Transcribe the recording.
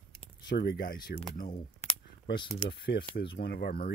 Survey guys here would know. West of the 5th is one of our